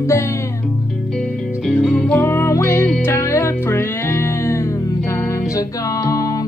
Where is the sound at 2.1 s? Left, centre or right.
Left.